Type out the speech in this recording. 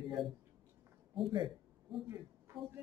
Cumple. Cumple. Cumple.